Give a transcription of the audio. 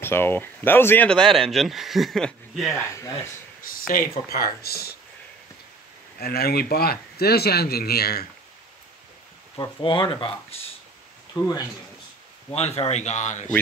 So that was the end of that engine. Yeah, that's saved for parts. And then we bought this engine here for 400 bucks. Two engines. One's already gone. We